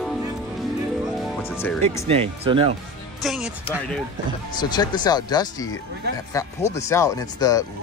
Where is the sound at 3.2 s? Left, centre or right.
Centre.